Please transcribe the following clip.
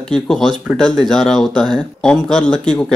लक्की को हॉस्पिटल ले जा रहा होता है। ओमकार लक्की को।